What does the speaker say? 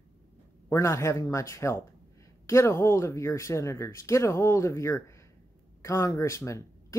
We're not having much help. Get a hold of your senators. Get a hold of your congressmen.